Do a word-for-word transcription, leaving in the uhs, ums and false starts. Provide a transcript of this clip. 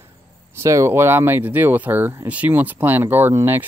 So what I made a deal with her is she wants to plant a garden next